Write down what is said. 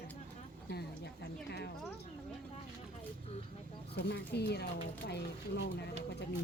อยากทานข้าว ส่วนมากที่เราไปข้างนอกนะเราก็จะมี